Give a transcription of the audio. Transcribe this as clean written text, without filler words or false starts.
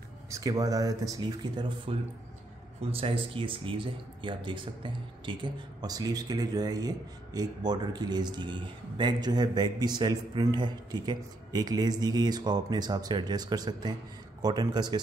इसके बाद आ जाते हैं स्लीव की तरफ। फुल साइज़ की ये स्लीव्स है, ये आप देख सकते हैं, ठीक है। और स्लीव्स के लिए जो है ये एक बॉर्डर की लेस दी गई है। बैक जो है, बैक भी सेल्फ प्रिंट है, ठीक है। एक लेस दी गई है, इसको आप अपने हिसाब से एडजस्ट कर सकते हैं। कॉटन का इसके।